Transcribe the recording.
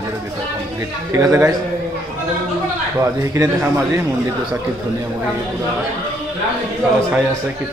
মন্দিৰৰ বিষয়ে কমপ্লিট। ঠিক আছে গাইজ, তো আজি সেইখিনি দেখাম। আজি মন্দিৰটো চাওক কি ধুনীয়া, মই পূৰা চাই আছে কি।